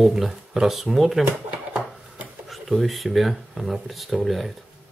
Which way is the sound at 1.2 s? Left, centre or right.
Right.